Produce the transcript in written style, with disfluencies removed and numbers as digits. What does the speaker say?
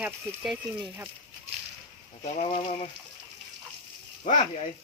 ครับถูกใจสิ่งนี้ครับ มามามามามาใหญ่